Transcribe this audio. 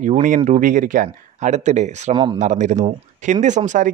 Union രൂപീകരിക്കാൻ അടുത്തിടെ ശ്രമം നടന്നിരുന്നു. ഹിന്ദി സംസാരിക്കുന്ന.